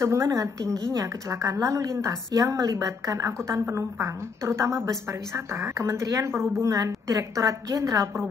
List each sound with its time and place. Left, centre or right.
0.0 s a woman's voice: right